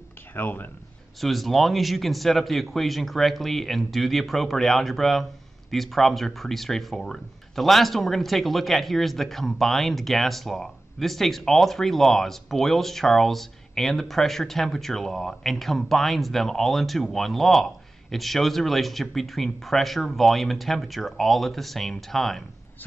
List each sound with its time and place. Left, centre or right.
0.3 s speech: left
1.2 s speech: centre